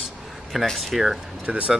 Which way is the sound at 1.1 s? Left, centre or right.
Right.